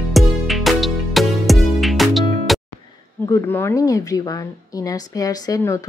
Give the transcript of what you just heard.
Good morning everyone, inner স্ফেয়ার্সের নতুন।